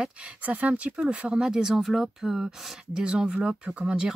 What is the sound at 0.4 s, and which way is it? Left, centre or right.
Speech, right.